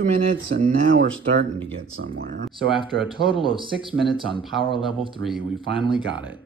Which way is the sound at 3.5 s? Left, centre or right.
Centre.